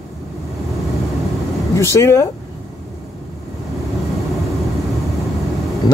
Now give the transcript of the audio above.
You see that?